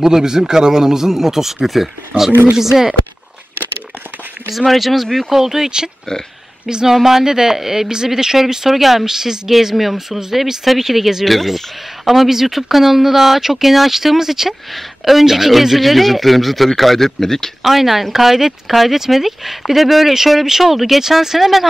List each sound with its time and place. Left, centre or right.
0.0 s speech: right
2.5 s speech: centre
4.6 s a man's voice: centre
5.3 s a woman's voice: centre
6.9 s speech: centre
8.6 s speech: centre
11.2 s a man's voice: centre
17.6 s speech: centre
21.4 s a man's voice: centre